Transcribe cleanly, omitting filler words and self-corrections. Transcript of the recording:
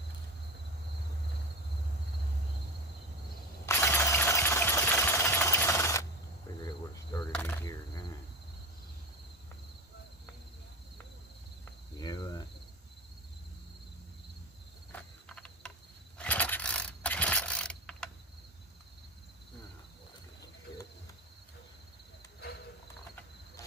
Figured it would have started easier than that. You know what? Ah, what a piece of shit.